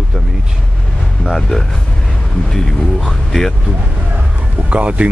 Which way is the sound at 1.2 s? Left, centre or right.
Centre.